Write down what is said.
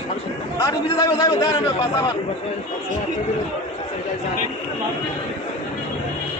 আর যাইবো যাইবো দেন আমরা বাঁচাবার।